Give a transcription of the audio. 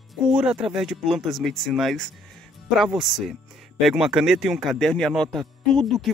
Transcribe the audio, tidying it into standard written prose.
cura através de plantas medicinais para você. Pega uma caneta e um caderno e anota tudo o que